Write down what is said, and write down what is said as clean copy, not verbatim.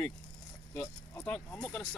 Rig that I'm not going to say.